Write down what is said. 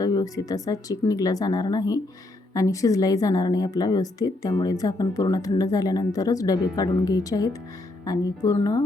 व्यवस्थित असा चीक निघला जाणार नाही आणि शिजलाही जाणार नाही आपला व्यवस्थित. त्यामुळे झाकण पूर्ण थंड झाल्यानंतरच डबे काढून घ्यायचे आहेत आणि पूर्ण.